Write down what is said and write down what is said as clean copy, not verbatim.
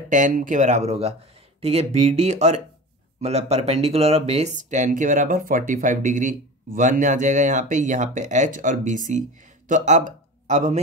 10 के बराबर होगा, ठीक है। BD और मतलब परपेंडिकुलर और बेस 10 के बराबर, 45 डिग्री 1 आ जाएगा यहाँ पे, यहाँ पे H और BC। तो अब हमें।